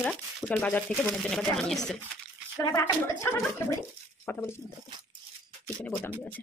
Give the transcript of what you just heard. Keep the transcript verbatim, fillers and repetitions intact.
কুশল বাজার থেকে বোনের জন্য এবার জামা নিয়ে এসছে। কথা বলিস না, পিছনে বোতাম দেওয়া আছে।